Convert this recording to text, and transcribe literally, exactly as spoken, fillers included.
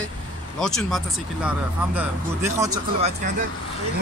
Lochin mototsikllari hamda bu dehqonchilik qilib aytganda.